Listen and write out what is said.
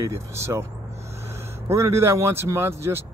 So we're going to do that once a month, just